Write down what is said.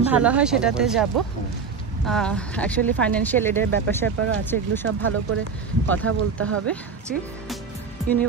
ভালো হয় সেটাতে যাব। অ্যাকচুয়ালি ফাইন্যান্সিয়াল এডের ব্যাপার স্যাপারও আছে, এগুলো সব ভালো করে কথা বলতে হবে। জি।